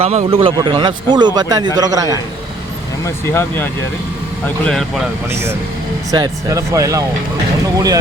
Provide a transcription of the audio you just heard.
உள்ளுக்குள்ளே போட்டுக்கலாம். ஸ்கூலு 10ஆம் தேதி திறக்கிறாங்க. எம்எஸ் சிஹாபி ஆஜியார் அதுக்குள்ளே ஏற்பாடு பண்ணிக்கிறாரு. சரி சரி. சிறப்பாக எல்லாம் ஒன்று கூடி.